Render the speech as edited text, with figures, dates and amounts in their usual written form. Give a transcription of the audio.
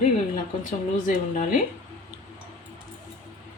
ఇలా కొంచెం లూజే ఉండాలి.